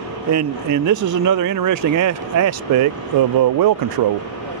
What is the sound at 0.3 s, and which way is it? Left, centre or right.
Speech, right.